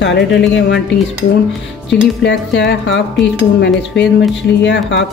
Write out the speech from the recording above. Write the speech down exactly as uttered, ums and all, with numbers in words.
मसाले डालेंगे। One teaspoon chilli flakes है, हाफ टी स्पून मैंने सफ़ेद मिर्च ली है, हाफ।